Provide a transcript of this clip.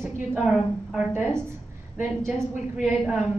Execute our tests, then Jest will create